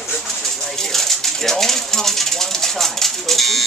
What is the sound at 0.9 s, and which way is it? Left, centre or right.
Pigeon, centre.